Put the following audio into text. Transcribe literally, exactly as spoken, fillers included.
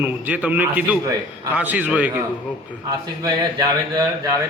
જે તમને કીધું? આશીષભાઈ. હા. આશીષભાઈએ કીધું, ઓકે. આશીષભાઈ, જાવેદ જાવેદ.